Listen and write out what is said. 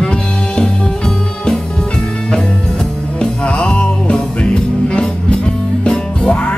All of me.